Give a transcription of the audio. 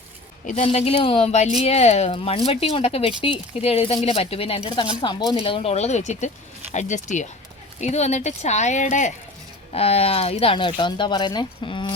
ഇതെന്തെങ്കിലും വലിയ മൺവെട്ടിയും കൊണ്ടൊക്കെ വെട്ടി ഇത് എഴുതെങ്കിലേ പറ്റൂ. പിന്നെ എന്റെ അടുത്ത് അങ്ങനെ സംഭവമൊന്നുമില്ല, അതുകൊണ്ട് ഉള്ളത് വെച്ചിട്ട് അഡ്ജസ്റ്റ് ചെയ്യുക. ഇത് വന്നിട്ട് ചായയുടെ ഇതാണ് കേട്ടോ, എന്താ പറയുന്നത്,